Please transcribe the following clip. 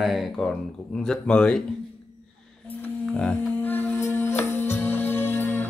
Này còn cũng rất mới. Đây.